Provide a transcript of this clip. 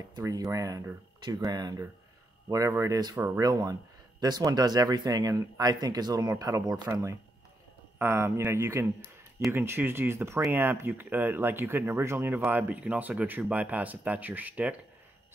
$3 grand or $2 grand or whatever it is for a real one. This one does everything, and I think is a little more pedal board friendly. You know, you can choose to use the preamp, like you could an original Univibe, but you can also go true bypass if that's your shtick.